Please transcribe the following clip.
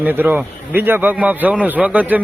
મિત્રો, બીજા ભાગમાં આપ સૌનું સ્વાગત છે.